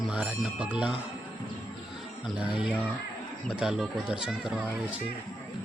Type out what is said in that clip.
મહારાજના પગલાં અને અહીંયા બધા લોકો દર્શન કરવા આવે છે.